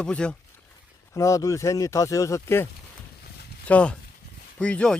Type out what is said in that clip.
보세요. 하나, 둘, 셋, 넷, 다섯, 여섯 개. 자, 보이죠?